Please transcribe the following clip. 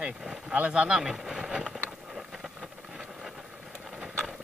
Hej, ale za nami.